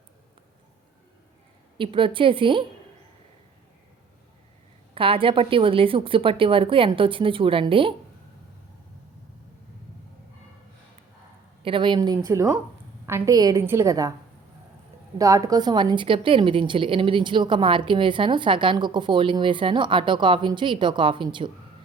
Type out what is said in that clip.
ఇప్పుడు వచ్చేసి కాజా పట్టి వదిలేసి ఉక్సు పట్టి వరకు ఎంత వచ్చిందో చూడండి. 28 ఇంచులు అంటే 7 ఇంచులు కదా. డాట్ కోసం 1 ఇంచు కప్పితే 8 ఇంచులు. 8 ఇంచులు ఒక మార్కింగ్ వేశాను, సగానికి ఒక ఫోల్డింగ్ వేశాను, అటు ఒక హాఫ్ ఇంచు ఇటు ఒక హాఫ్ ఇంచు.